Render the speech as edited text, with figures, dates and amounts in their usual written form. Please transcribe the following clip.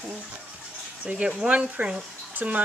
So you get one print to my